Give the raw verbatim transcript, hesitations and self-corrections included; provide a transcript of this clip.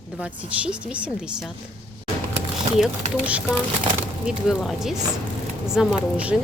двадцять шість вісімдесят. Хек тушка від Веладіс заморожений.